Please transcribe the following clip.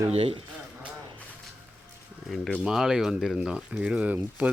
பூஜை இன்று மாலை வந்திருந்தோம். 30.